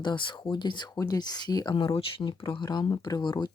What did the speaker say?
Да, сходять всі оморочені програми, приворотні.